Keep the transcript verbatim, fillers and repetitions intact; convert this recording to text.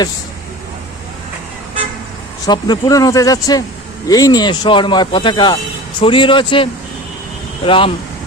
স্বপ্ন পূরণ হতে যাচ্ছে। এই নিয়ে শহরময় পতাকা ছড়িয়ে রয়েছে। রাম।